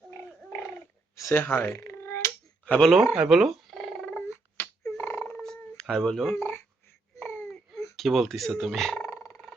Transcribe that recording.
Say hi. Hi বলো, high বলো, high বলো। কি বলতেছো তুমি?